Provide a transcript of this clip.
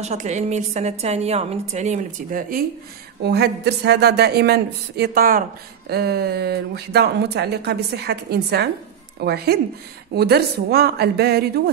النشاط العلمي للسنة الثانية من التعليم الابتدائي، وهذا الدرس هذا دائما في إطار الوحدة المتعلقة بصحة الإنسان واحد، ودرس هو البارد.